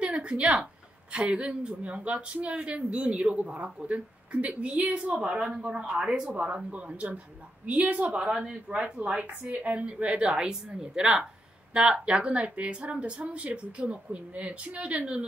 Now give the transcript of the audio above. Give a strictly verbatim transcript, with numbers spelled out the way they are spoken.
때는 그냥 밝은 조명과 충혈된 눈 이러고 말았거든. 근데 위에서 말하는 거랑 아래에서 말하는 건 완전 달라. 위에서 말하는 bright lights and red eyes는 얘들아, 나 야근할 때 사람들 사무실에 불 켜놓고 있는 충혈된 눈.